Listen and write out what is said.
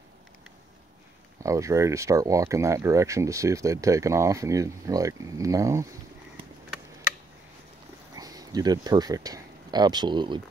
I was ready to start walking that direction to see if they'd taken off, and you're like, no. You did perfect. Absolutely.